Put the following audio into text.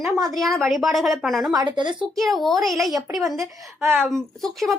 மாதிரியான வழிபாடுகளை பண்ணணும், அடுத்தது சுக்கிர ஓரையில எப்படி வந்து சூக்ஷ்ம